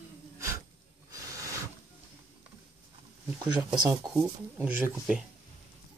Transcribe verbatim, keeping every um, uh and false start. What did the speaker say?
Du coup, je vais repasser un coup, donc je vais couper.